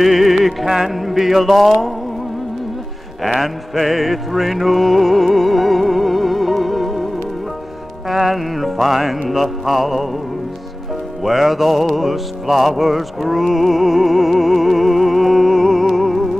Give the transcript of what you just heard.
We can be alone and faith renew and find the hollows where those flowers grew.